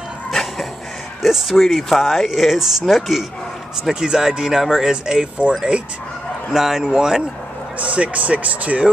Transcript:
This sweetie pie is Snooki. Snooki's ID number is A4891662.